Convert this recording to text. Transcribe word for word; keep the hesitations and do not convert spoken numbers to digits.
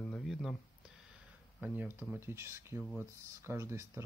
Видно. Они автоматически вот с каждой стороны.